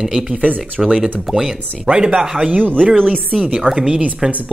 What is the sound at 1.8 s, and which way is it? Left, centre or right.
Speech, right.